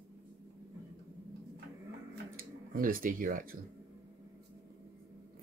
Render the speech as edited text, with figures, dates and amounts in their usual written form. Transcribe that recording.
I'm going to stay here actually.